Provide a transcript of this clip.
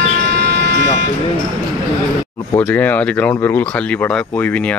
पहुंच गए हैं। आज ग्राउंड बिल्कुल खाली पड़ा है, कोई भी नहीं आया।